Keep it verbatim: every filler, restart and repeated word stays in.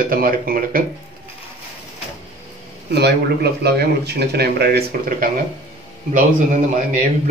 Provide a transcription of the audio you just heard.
ஏற்ற மாதிரி இருக்கும் உங்களுக்கு. இந்த மாதிரி உள்ளுக்குள்ள ஃபுல்லாகவே உங்களுக்கு சின்ன சின்ன எம்ப்ராய்டரிஸ் கொடுத்துருக்காங்க. ப்ளவுஸ் வந்து இந்த மாதிரி நேவி ப்ளூ.